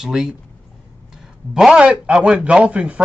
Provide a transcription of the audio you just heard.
Sleep. But I went golfing